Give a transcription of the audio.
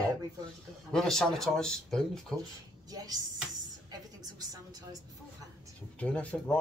We've already got that. With a sanitised spoon, of course. Yes, everything's all sanitised beforehand. So we're doing everything right.